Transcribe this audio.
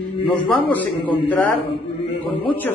Nos vamos a encontrar con muchos.